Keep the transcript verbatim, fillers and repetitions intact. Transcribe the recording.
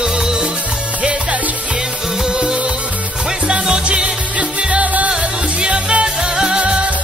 Está lloviendo, pues anoche yo esperaba tu llamada.